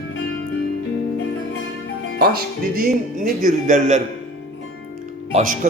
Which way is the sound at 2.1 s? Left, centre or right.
Right.